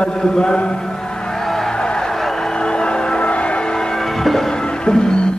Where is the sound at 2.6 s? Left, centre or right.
Left.